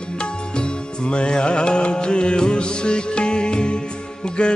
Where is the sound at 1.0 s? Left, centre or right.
Left.